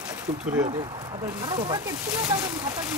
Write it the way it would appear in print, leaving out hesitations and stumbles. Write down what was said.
좀 드려야 돼. 아들 이거 봐. 필요하다 그러면 갖다.